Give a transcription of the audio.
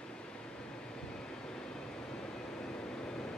(no speech)